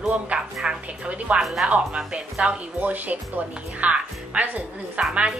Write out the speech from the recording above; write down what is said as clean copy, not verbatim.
ร่วมกับทาง Tech 21 และออกมาเป็นเจ้า Evo Check ตัวนี้ค่ะ มันถึงสามารถที่